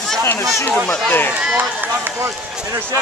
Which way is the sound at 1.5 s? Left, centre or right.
Right.